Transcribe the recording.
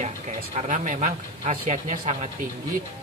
Ya guys, karena memang khasiatnya sangat tinggi.